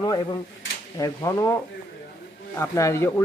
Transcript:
এবং ঘন আপনার।